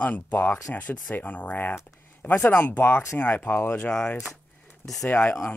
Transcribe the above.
Unboxing. I should say unwrap. If I said unboxing, I apologize. To say I